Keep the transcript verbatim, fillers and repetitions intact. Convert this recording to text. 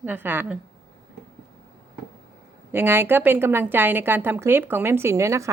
นะคะ ยังไงก็เป็นกำลังใจในการทำคลิปของแม่มสินด้วยนะคะ